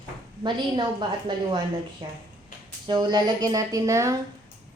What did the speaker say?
Malinaw ba at maliwanag siya? So, lalagyan natin ng